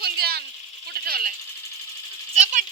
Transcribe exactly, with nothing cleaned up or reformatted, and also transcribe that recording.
कोणती आण कुठे ठेवलाय? जपट.